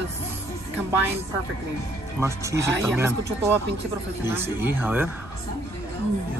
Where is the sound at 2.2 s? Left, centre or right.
Centre.